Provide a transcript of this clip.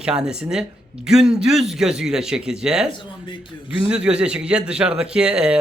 Meyhanesini gündüz gözüyle çekeceğiz. Her zaman bekliyoruz. Gündüz gözüyle çekeceğiz. Dışarıdaki